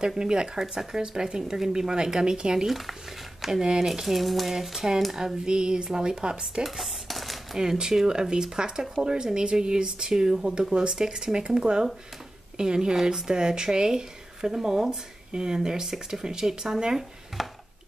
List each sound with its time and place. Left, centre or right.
0.2 s speech: centre
3.4 s speech: centre
6.6 s dishes: centre
7.5 s speech: centre
17.4 s a sound: centre